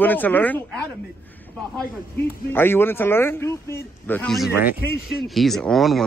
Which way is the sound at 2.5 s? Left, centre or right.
Centre.